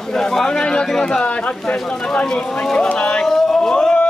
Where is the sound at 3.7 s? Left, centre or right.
Centre.